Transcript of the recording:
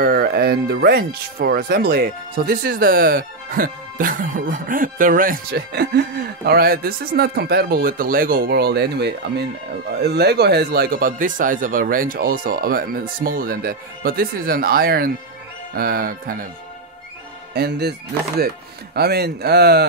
And the wrench for assembly. So this is the wrench. All right, this is not compatible with the Lego world anyway. I mean, Lego has like about this size of a wrench also, I mean, smaller than that. But this is an iron kind of, and this is it. I mean,